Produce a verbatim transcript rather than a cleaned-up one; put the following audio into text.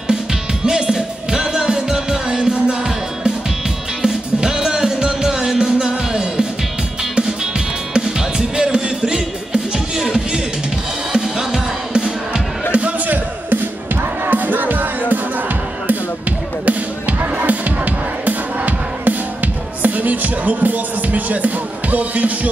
Вместе! На-най, на-най, на-най. На-най, на-най, на-най. А теперь вы три, четыре и... На-най. Громче! На-най, на-най. Замечательно, ну просто замечательно. Только еще.